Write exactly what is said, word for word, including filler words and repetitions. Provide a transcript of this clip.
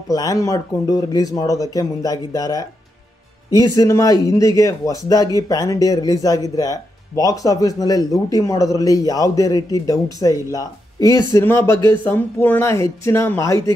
Plan ಮಾಡಿಕೊಂಡು release ಮಾಡೋದಕ್ಕೆ ಮುಂದಾಗಿದ್ದಾರೆ. ಈ ಸಿನಿಮಾ ಹಿಂದಿಗೆ ಹೊಸದಾಗಿ PAN India release ಆಗಿದ್ರೆ ಬಾಕ್ಸ್ ಆಫೀಸ್ನಲ್ಲಿ ಲೂಟಿ ಮಾಡೋದ್ರಲ್ಲಿ ಯಾವುದೇ ರೀತಿ ಡೌಟ್ಸೇ ಇಲ್ಲ. ಈ ಸಿನಿಮಾ ಬಗ್ಗೆ ಸಂಪೂರ್ಣ ಹೆಚ್ಚಿನ ಮಾಹಿತಿ.